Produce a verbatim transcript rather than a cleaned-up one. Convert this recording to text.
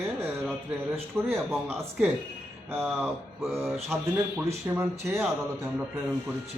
রাত্রে অ্যারেস্ট করি এবং আজকে আহ, সাত দিনের পুলিশ রিমান্ড চেয়ে আদালতে আমরা প্রেরণ করেছি।